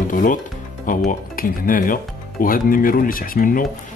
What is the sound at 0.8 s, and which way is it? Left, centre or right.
Speech, left.